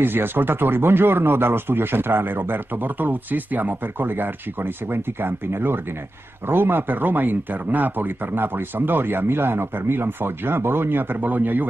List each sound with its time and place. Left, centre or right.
0.0 s speech: right